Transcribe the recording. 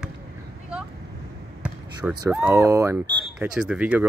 Short serve. Oh, and catches the Vigo girl.